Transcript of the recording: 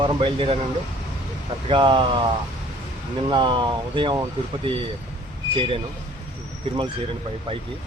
వారం బయలుదేరానండి. కరెక్ట్గా నిన్న ఉదయం తిరుపతి చేరాను, తిరుమల చేరాను పైకి.